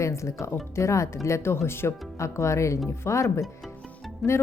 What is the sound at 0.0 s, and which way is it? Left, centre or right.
Speech, left.